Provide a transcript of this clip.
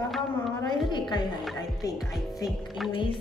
හමාරයි හරි 1යි හරි, I think. Anyways.